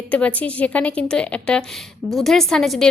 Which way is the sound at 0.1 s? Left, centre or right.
Centre.